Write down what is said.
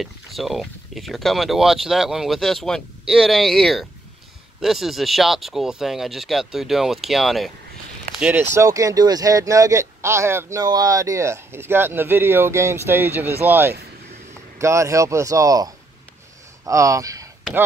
So if you're coming to watch that one with this one, it ain't here. This is the shop school thing I just got through doing with Keanu. Did it soak into his head nugget? I have no idea. He's got in the video game stage of his life. God help us all. All